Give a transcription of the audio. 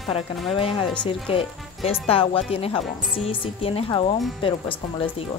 Para que no me vayan a decir que esta agua tiene jabón. Sí, sí tiene jabón, pero pues como les digo,